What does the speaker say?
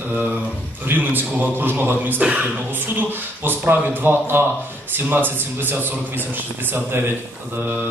Рівненського окружного адміністративного суду по справі 2А 1770 48 69.